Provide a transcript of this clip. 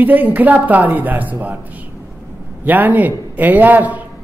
Bir de inkılap tarihi dersi vardır. Yani eğer